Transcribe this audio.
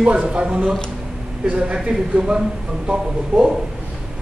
What is a FiberNode? It's an active equipment on top of a pole.